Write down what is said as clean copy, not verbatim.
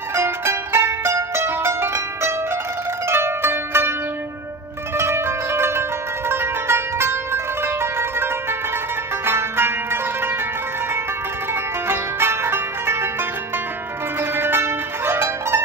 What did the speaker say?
(no speech)